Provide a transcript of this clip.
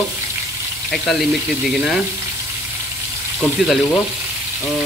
Ekta limit te di kena komti dalibo.